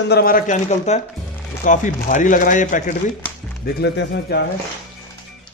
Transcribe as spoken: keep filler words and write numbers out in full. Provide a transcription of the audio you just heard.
अंदर हमारा क्या निकलता है। तो काफी भारी लग रहा है ये पैकेट भी, देख लेते हैं इसमें क्या है।